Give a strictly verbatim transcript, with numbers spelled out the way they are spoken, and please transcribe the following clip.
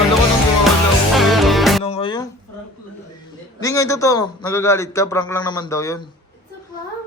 Ano ko nang gumawala ko? Ano kayo? Di nga ito to. Nagagalit ka. Prank lang naman daw yun. It's a prank.